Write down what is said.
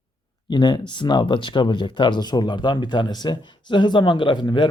Yine sınavda çıkabilecek tarzda sorulardan bir tanesi. Size hız zaman grafiğini ver.